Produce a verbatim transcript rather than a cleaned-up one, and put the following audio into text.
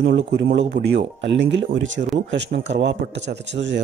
നുള്ളു കുരുമുളക് പൊടിയോ അല്ലെങ്കിൽ ഒരു ചെറു കഷ്ണം കറുവാപ്പട്ട ചതച്ചതോ.